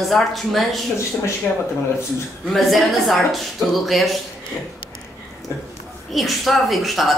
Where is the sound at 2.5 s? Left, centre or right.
Centre.